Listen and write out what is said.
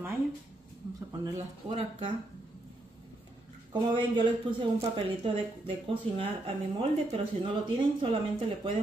Vamos a ponerlas por acá. Como ven, yo les puse un papelito de cocinar a mi molde, pero si no lo tienen, solamente le pueden